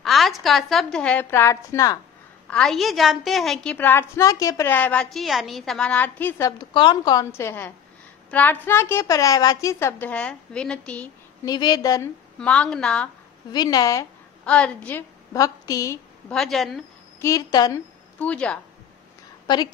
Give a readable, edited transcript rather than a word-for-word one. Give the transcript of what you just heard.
आज का शब्द है प्रार्थना। आइए जानते हैं कि प्रार्थना के पर्यायवाची यानी समानार्थी शब्द कौन कौन से हैं। प्रार्थना के पर्यायवाची शब्द हैं विनती, निवेदन, मांगना, विनय, अर्ज, भक्ति, भजन, कीर्तन, पूजा।